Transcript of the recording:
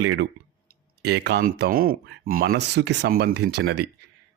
లేడు. ఏకాంతం మనస్సుకి సంబంధించినది.